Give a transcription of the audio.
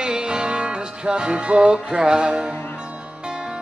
This country boy cried.